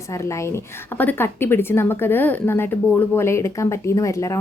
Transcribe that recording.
ലായനി. അപ്പോൾ അത് കട്ടി പിടിച്ച് നമുക്കത് നന്നായിട്ട് ബോൾ പോലെ എടുക്കാൻ പറ്റിയെന്ന് വരില്ല.